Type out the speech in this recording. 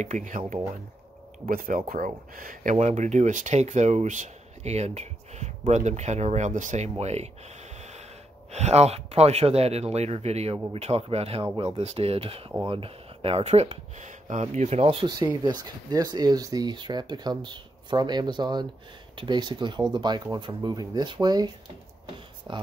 Being held on with Velcro. And what I'm going to do is take those and run them kind of around the same way. I'll probably show that in a later video when we talk about how well this did on our trip. You can also see this is the strap that comes from Amazon to basically hold the bike on from moving this way.